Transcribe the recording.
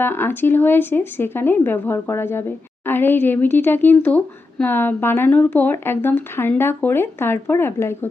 আঁচিল হয়েছে সেখানে ব্যবহার করা যাবে। আর এই রেমেডিটা কিন্তু বানানোর পর একদম ঠান্ডা করে তারপর অ্যাপ্লাই করতে।